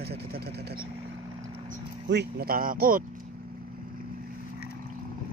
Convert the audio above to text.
Uy, natakot.